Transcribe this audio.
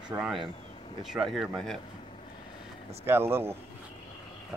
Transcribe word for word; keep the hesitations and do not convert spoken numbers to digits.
Trying. It's right here in my hip. It's got a little.